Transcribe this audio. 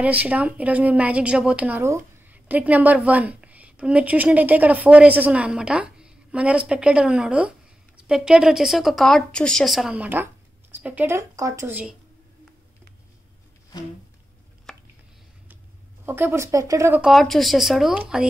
శ్రీరామ్. ఈరోజు మీరు మ్యాజిక్ చూడబోతున్నారు. Trick number 1. ఇప్పుడు మీరు చూసినట్టయితే ఇక్కడ 4 ఏసెస్ ఉన్నాయన్నమాట. మన దగ్గర స్పెక్టేటర్ ఉన్నాడు. స్పెక్టేటర్ వచ్చేసి ఒక కార్డ్ చూస్ చేస్తారనమాట. స్పెక్టేటర్ కార్డ్ చూస్ చేయి. ఓకే, ఇప్పుడు స్పెక్టేటర్ ఒక కార్డ్ చూస్ చేస్తాడు. అది